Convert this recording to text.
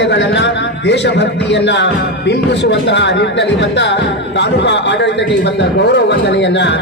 ದೇಶಭಕ್ತಿಯನ್ನ ಬಿಂಬಿಸುವಂತಹ ನಿಟ್ಟಿನಲ್ಲಿ ಇವತ್ತ ತಾಲೂಕಾ ಆಡಳಿತಕ್ಕೆ ಇವತ್ತ ಗೌರವ ವಂದನೆಯನ್ನ.